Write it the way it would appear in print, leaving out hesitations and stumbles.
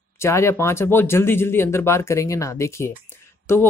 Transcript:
4 या 5 बहुत जल्दी जल्दी अंदर बाहर करेंगे ना, देखिए तो वो।